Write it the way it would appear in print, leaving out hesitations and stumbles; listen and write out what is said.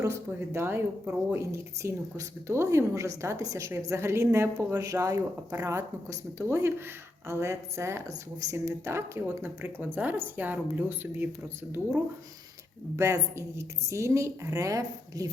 Розповідаю про ін'єкційну косметологію. Може здатися, що я взагалі не поважаю апаратну косметологію, але це зовсім не так. І от, наприклад, зараз я роблю собі процедуру безін'єкційний рефліфт.